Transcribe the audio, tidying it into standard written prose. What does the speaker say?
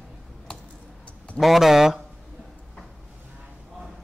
Border.